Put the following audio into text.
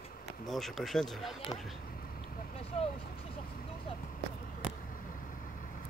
Bon, je prochaine. Après ça, aussitôt que c'est sorti de l'eau, ça.